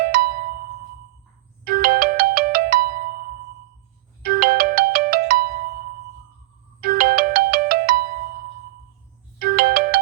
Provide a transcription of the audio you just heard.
(no speech)